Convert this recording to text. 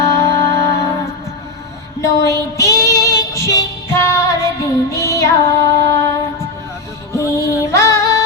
নৈতিক শিক্ষার দিনিয়াত। ইমান।